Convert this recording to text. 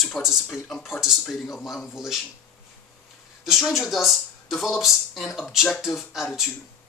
To participate, I'm participating of my own volition. The stranger thus develops an objective attitude.